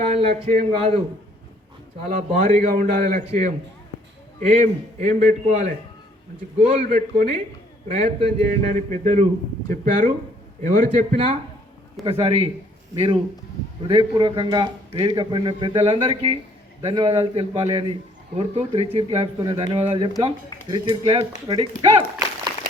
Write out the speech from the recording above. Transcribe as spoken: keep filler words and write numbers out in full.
లక్ష్యం కాదు, చాలా భారీగా ఉండాలి లక్ష్యం. ఏం ఏం పెట్టుకోవాలి, మంచి గోల్ పెట్టుకొని ప్రయత్నం చేయండి అని పెద్దలు చెప్పారు. ఎవరు చెప్పినా ఒకసారి మీరు హృదయపూర్వకంగా వేదిక పైన పెద్దలందరికీ ధన్యవాదాలు తెలపాలి అని కోరుతూ త్రీ చీర్ క్లాప్స్తోనే ధన్యవాదాలు చెప్తాం. Three cheer claps ready, go.